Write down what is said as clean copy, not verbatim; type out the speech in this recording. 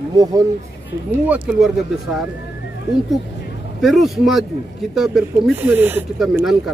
Mohon semua keluarga besar untuk terus maju. Kita berkomitmen untuk kita menangkan.